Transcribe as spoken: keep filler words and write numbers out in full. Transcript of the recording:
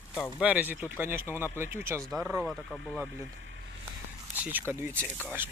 Так, в березі тут, звісно, вона плетюча, здорова така була, блін. Січка, дивіться, яка аж.